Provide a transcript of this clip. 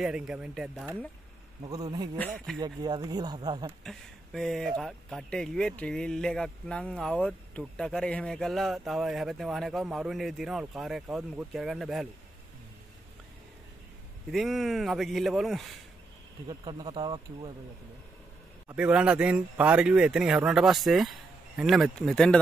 යටින් කමෙන්ට් එකක් දාන්න. මොකද උනේ කියලා කීයක් ගියාද කියලා හදාගන්න. මේ කට්ටිය කිව්වේ ත්‍රිවිල් එකක් නම් ආවොත් චුට්ටක් හරි එහෙම කරලා තව එහා පැත්තෙන් වාහනයක් ආවොත් මාරු වෙන්න ඉඩ තියෙනවලු. කාර් එකක් ආවොත් මුකුත් කරගන්න බෑලු. ඉතින් අපි ගිහිල්ලා බලමු. ටිකට් කඩන කතාවක් කිව්වා හැබැයි ඇතුලේ. අපි ඔයගොල්ලන්ට අතෙන් පාර කිව්වේ එතනින් හැරුණාට පස්සේ මෙන්න මෙතෙන්ට.